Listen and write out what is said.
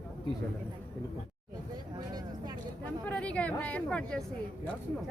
టెంపరీగా ఏమైనా ఏర్పాటు చేసి.